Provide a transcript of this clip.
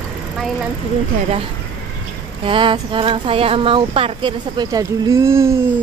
Mainan burung dara. Ya, sekarang saya mau parkir sepeda dulu.